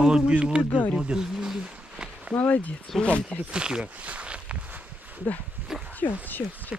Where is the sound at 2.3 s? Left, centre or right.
Left.